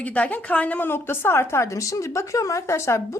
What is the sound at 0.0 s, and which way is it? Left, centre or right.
Speech, left.